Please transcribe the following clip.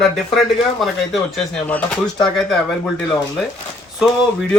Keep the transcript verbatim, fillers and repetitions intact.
Different గా మనకైతే వచ్చేసినాయి అనమాట. ఫుల్ స్టాక్ అయితే అవైలబిలిటీలో ఉంది. So video.